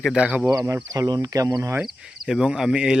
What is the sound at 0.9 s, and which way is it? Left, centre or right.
Speech, right.